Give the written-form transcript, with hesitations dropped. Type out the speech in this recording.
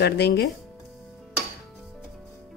कर देंगे।